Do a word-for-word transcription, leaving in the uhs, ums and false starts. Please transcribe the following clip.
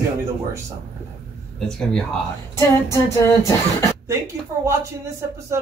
Gonna be the worst summer ever. It's gonna be hot. Dun, dun, dun, dun. Thank you for watching this episode.